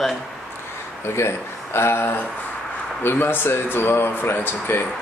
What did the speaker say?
Okay. We must say to our friends, okay,